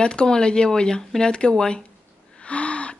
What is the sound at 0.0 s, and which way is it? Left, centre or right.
Speech, left.